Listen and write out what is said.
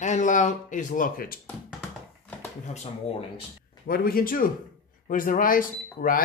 Anleau is locked. We have some warnings. What we can do? Where's the rice?